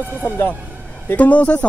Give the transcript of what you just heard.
उसको समझा, ठीक है? तुम उसे।